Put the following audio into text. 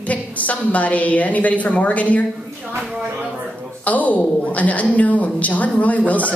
Pick somebody. Anybody from Oregon here? John Roy Wilson. Oh, an unknown, John Roy Wilson.